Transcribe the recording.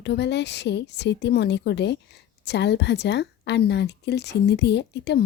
ছোটোবেলায় সেই স্মৃতি মনে করে চাল ভাজা আর নারকেল চিনি দিয়ে একটা।